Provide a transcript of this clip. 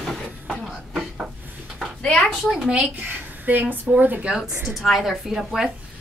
Come on. They actually make things for the goats to tie their feet up with.